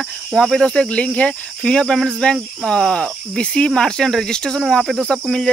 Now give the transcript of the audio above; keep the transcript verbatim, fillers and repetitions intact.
वहाँ पे दोस्तों एक लिंक है Fino payments bank B C merchant registration, वहाँ पे दोस्तों आपको मिल जाएगा।